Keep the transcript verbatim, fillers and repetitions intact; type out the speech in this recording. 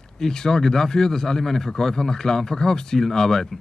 Ich sorge dafür, dass alle meine Verkäufer nach klaren Verkaufszielen arbeiten.